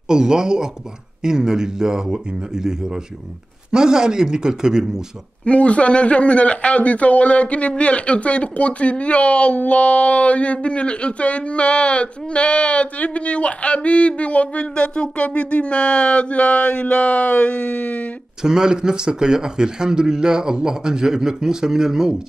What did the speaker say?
الله أكبر، إنا لله وإنا إليه راجعون. ماذا عن ابنك الكبير موسى؟ موسى نجا من الحادثة، ولكن ابني الحسين قتل. يا الله، ابني الحسين مات، مات ابني وحبيبي وفلذة كبدي مات، يا إلهي. تمالك نفسك يا أخي، الحمد لله الله أنجى ابنك موسى من الموت.